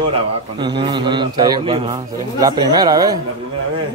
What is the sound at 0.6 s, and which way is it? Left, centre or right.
A man's voice, centre.